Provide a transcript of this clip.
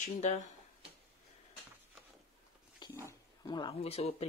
Aqui. Vamos lá, vamos ver se eu